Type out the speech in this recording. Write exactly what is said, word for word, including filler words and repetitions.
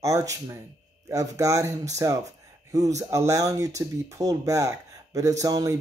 Archman, of God himself, who's allowing you to be pulled back, but it's only